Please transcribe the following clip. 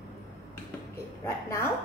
Okay, right now.